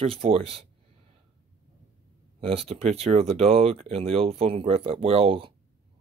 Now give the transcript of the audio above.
Voice. That's the picture of the dog and the old phonograph that we all.